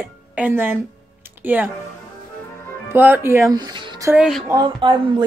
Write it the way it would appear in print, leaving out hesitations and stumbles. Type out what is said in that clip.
And then, yeah. But, yeah, today I'm